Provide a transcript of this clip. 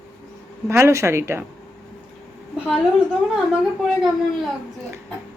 ভালো শাড়িটা। ভালো হলো তখন আমাকে পরে কেমন লাগছে?